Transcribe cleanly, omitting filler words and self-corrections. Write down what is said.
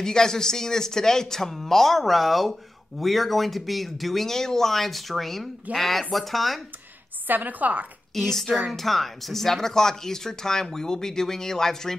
If you guys are seeing this today, tomorrow we are going to be doing a live stream. Yes. At what time? 7 o'clock. Eastern time. So 7 o'clock Eastern time, we will be doing a live stream.